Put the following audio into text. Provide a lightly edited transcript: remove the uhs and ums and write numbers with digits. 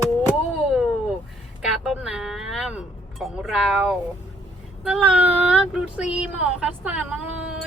กาต้มน้ำของเรา น่ารัก ดูสิหมอคัสตาร์ดมากเลย